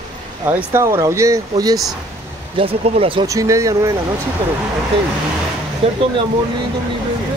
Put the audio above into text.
A esta hora, oye, hoy es, ya son como las 8:30, 9 de la noche, pero ok. ¿Cierto, mi amor lindo, mi bebé?